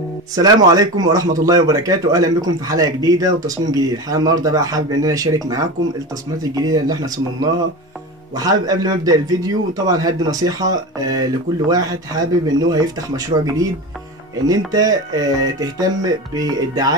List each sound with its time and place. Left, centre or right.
0.4 s a man's voice: centre
6.5 s a man's voice: centre
8.4 s a man's voice: centre